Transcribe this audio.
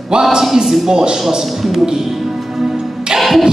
Wathi iziboshwa ziphunyukile. Kepha.